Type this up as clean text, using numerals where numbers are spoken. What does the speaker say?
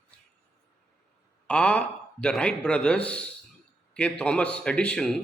આ the right brothers કે Thomas Edison.